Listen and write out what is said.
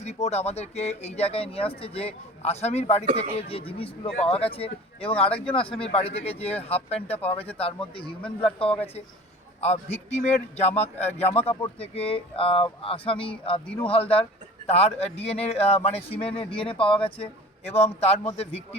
Report আমাদেরকে এই জায়গায় নিয়ে আসছে যে আসামির বাড়ি থেকে যে জিনিসগুলো পাওয়া গেছে এবং আরেকজন আসামির বাড়ি থেকে যে হাফ প্যান্টটা পাওয়া গেছে তার মধ্যে হিউম্যান ব্লাড পাওয়া গেছে। ভিকটিমের জামা কাপড় থেকে আসামি দিনু হালদার তার ডিএনএ মানে সিমেনে ডিএনএ পাওয়া গেছে এবং তার মধ্যে ভিকটিম।